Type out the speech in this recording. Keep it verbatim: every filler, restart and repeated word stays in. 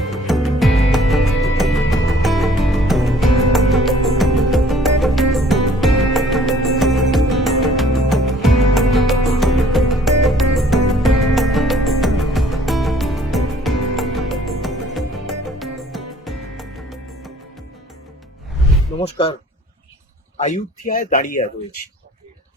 নমস্কার, আয়ুধ্যায় দাঁড়িয়ে রয়েছি।